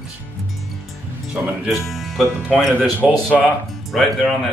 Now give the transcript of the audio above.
So I'm going to just put the point of this hole saw right there on that.